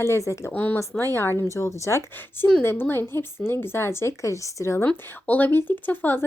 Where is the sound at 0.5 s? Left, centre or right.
Left.